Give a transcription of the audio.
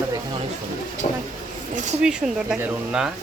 দেখেন অনেক সুন্দর, খুবই সুন্দর দেখেন। ওড়না।